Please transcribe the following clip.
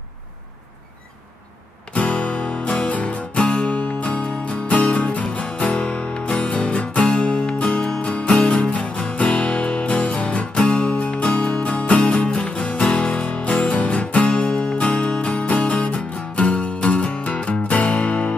(no speech)